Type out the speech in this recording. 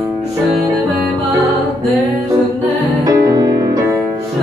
Je ne vais pas déjeuner.